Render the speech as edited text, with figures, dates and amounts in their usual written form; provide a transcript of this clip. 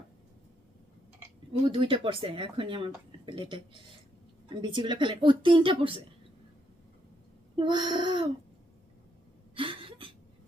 ও দুইটা পড়ছে এখনই আমার প্লেটে। আমি বিচিগুলো ফেলে, ও তিনটা পড়ছে। ওয়াও।